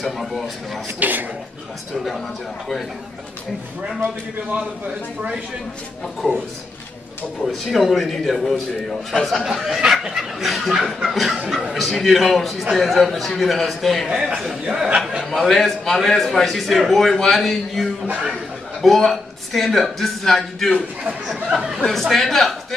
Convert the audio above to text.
Tell my boss though, I still work. I still got my job. Go ahead. Grandmother give you a lot of inspiration? Of course. Of course. She don't really need that wheelchair, y'all. Trust me. When she get home, she stands up and she get in her stand. Handsome, yeah. And my last fight, she said, "Boy, why didn't you, boy, stand up. This is how you do it. Stand up.